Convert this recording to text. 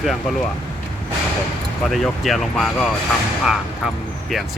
เครื่องก็รั่ว ครับผมก็ได้ยกเกียร์ลงมาก็ทำอ่างทำเปลี่ยน